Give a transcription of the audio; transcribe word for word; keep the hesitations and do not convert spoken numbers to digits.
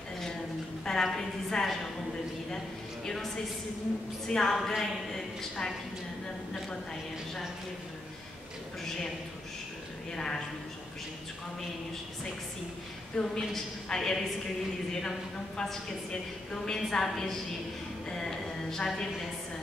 Um, para a aprendizagem ao longo da vida. Eu não sei se, se alguém que está aqui na, na, na plateia já teve projetos Erasmus ou projetos Comenius, eu sei que sim, pelo menos, ah, era isso que eu ia dizer, não, não me posso esquecer, pelo menos a A P G uh, já teve essa,